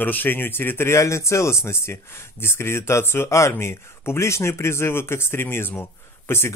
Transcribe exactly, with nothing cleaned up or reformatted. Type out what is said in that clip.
Нарушению территориальной целостности, дискредитацию армии, публичные призывы к экстремизму, посягательства.